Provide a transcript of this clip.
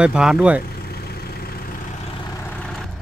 ผ่านด้วย